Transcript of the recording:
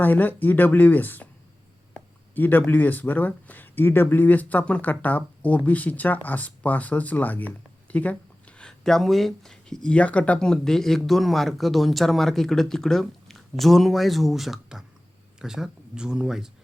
राहिलं EWS. EWS, बरोबर. EWSचा पण कटऑफ OBCच्या आसपासच लागेल. ठीक आहे. त्यामुळे या कटऑफमध्ये एक दोन मार्क, दोन चार मार्क इकडं तिकडं झोन वाईज होऊ शकता. कशात? Zone wise.